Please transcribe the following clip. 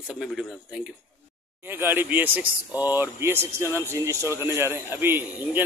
सब मैं वीडियो बनाता हूँ। Thank you. ये गाड़ी BS6 और BS6 के अंदर हम CNG install करने जा रहे हैं। अभी इंजन।